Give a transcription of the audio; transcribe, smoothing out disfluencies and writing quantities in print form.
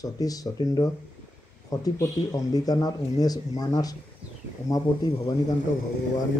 Satish, Satindra, Satipati, Ambikanath, Umesh, Umanath, Umapati, Bhabanikanta, Bhabani.